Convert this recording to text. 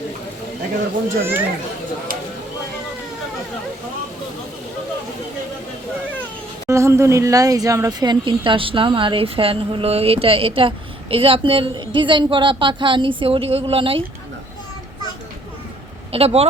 1050। আলহামদুলিল্লাহ, এই যে আমরা ফ্যান কিনতে আসলাম। আর এই ফ্যান হলো এটা, এটা এই যে আপনার ডিজাইন করা পাখা নিচে ওইগুলো নাই, এটা বড়।